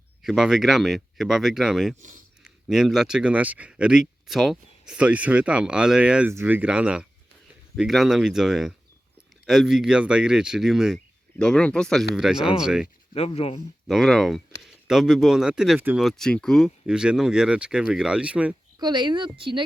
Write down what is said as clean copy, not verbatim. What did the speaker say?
Chyba wygramy, chyba wygramy. Nie wiem, dlaczego nasz Rico stoi sobie tam, ale jest wygrana. Wygrana, widzowie. Elwi gwiazda gry, czyli my. Dobrą postać wybrać, No. Andrzej. Dobrą. Dobrą. To by było na tyle w tym odcinku. Już jedną giereczkę wygraliśmy. Kolejny odcinek.